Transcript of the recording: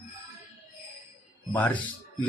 Baris.